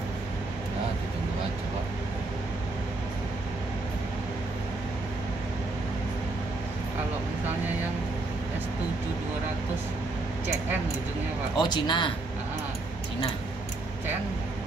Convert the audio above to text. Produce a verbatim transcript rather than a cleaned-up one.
Ya, ditunggu aja, Pak. Kalau misalnya yang S tujuh dua ratus C N ujungnya, Pak. Oh, Cina. Ah, Cina. C N.